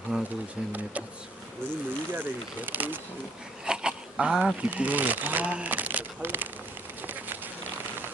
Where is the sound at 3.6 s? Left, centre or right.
Centre.